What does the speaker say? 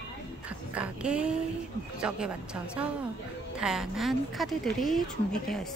각각의 목적에 맞춰서 다양한 카드들이 준비되어 있습니다.